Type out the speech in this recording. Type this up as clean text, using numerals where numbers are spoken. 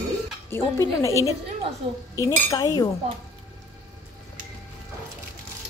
I-open na na init. Immer so. Init kayo.